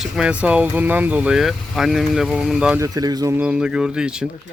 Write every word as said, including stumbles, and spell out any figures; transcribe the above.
Çıkma yasağı olduğundan dolayı annemle babamın daha önce televizyonlarında gördüğü için.